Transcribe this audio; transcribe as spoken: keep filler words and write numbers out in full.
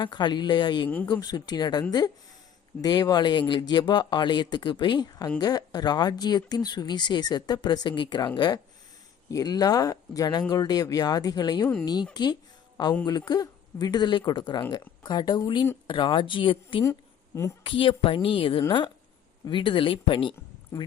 கலிலேயா எங்கும் சுற்றி நடந்து தேவாலயங்களில் ஜெப ஆலயத்துக்கு போய் அங்கே ராஜ்யத்தின் சுவிசேஷத்தை பிரசங்கிக்கிறாங்க. எல்லா ஜனங்களுடைய வியாதிகளையும் நீக்கி அவங்களுக்கு விடுதலை கொடுக்குறாங்க. கடவுளின் ராஜ்யத்தின் முக்கிய பணி எதுனா விடுதலை பணி.